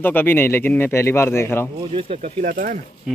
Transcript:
तो कभी नहीं, लेकिन मैं पहली बार देख रहा हूँ। वो जो इसका कफील आता है ना।